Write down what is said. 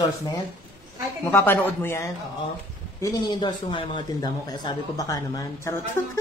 Endorsement. Mapapanood mo yan, oo. Yun, ini-endorse ko nga yung mga tinda mo, kaya sabi ko baka naman. Charot.